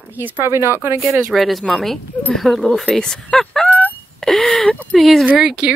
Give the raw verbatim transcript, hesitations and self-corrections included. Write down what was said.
He's probably not gonna get as red as mommy. Little face. He's very cute.